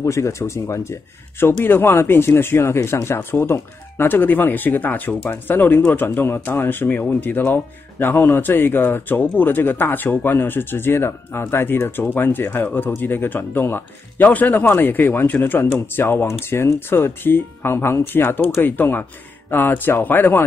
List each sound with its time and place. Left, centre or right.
0.0 s speech: left